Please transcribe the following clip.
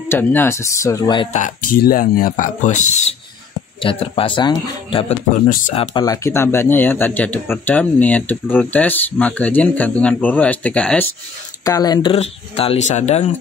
Peredamnya sesuai tak bilang ya Pak Bos, sudah terpasang. Dapat bonus apalagi tambahnya ya. Tadi ada peredam, ini ada peluru tes, magazin, gantungan peluru STKS, kalender, tali sandang.